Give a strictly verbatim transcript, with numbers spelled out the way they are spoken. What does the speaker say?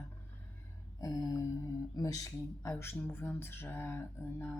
yy, myśli, a już nie mówiąc, że na